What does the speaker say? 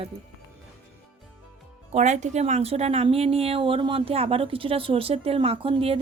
কড়াই থেকে মাংসটা নামিয়ে নিয়ে ওর মধ্যে আবারও কিছুটা সর্ষের তেল মাখন দিয়ে।